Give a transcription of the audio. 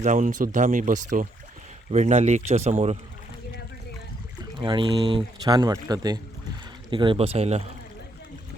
जाऊनसुद्धा मी बसतो वेण्णा लेकच्या समोर आणि छान वाटतं ते तिकडे बसायला.